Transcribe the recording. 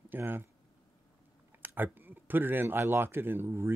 I put it in, I locked it in